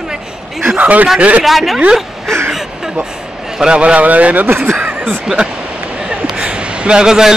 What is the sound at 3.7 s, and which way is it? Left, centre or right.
Speech, right.